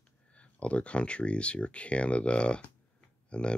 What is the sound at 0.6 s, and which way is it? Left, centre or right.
Speech, left.